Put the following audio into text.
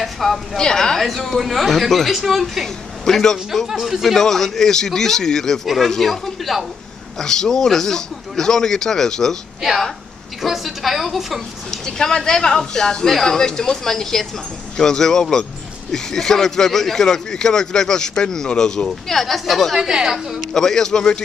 Haben dabei. Ja. Also, ne, wir haben die nicht nur in Pink. Bring doch mal so ein AC/DC-Riff oder so. Wir haben die auch in Blau. Ach so, das ist auch eine Gitarre, ist das? Ja. Die kostet 3,50 €. Die kann man selber aufblasen, wenn man möchte, muss man nicht jetzt machen. Kann man selber aufblasen. Ich kann euch vielleicht was spenden oder so. Ja, das ist eine Sache. Aber erstmal möchte